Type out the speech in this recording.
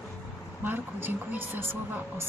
Marku, dziękuję Ci za słowa o